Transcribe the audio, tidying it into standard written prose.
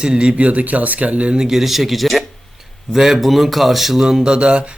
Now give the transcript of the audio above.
Libya'daki askerlerini geri çekecek ve bunun karşılığında da